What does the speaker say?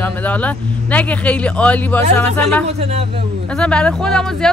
بده. حالا نه که خیلی عالی باشه، مثلا من متنوع بود. مثلا برای خودم زیاد.